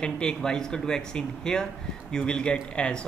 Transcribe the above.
Can take y is equal to x in here, you will get as.